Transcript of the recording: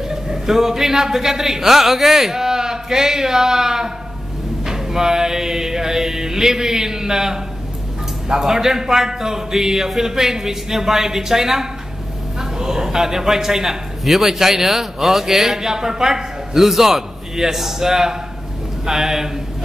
To clean up the country. Ah, okay. Okay, I live in northern part of the Philippines, which nearby the China. Nearby China. Nearby China. Okay. The upper part. Luzon. Yes. I'm.